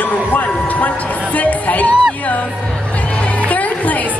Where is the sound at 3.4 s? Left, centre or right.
Left.